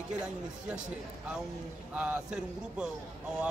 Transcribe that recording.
Quieran iniciarse a hacer un grupo o a